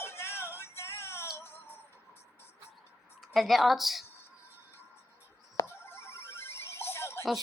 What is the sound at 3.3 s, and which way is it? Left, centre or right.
Speech, centre.